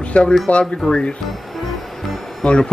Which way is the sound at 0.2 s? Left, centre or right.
Left.